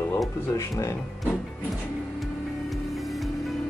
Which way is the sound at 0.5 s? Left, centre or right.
Left.